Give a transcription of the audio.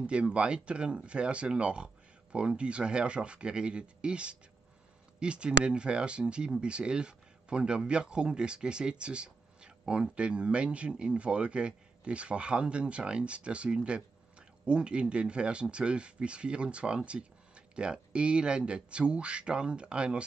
Den weiteren Versen noch von dieser Herrschaft geredet ist, ist in den Versen 7 bis 11 von der Wirkung des Gesetzes und den Menschen infolge des Vorhandenseins der Sünde und in den Versen 12 bis 24 der elende Zustand einer